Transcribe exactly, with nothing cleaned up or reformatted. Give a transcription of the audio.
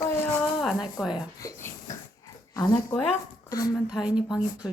거예요? 안 할 거예요? 안 할 거야? 그러면 다인이 방이 불.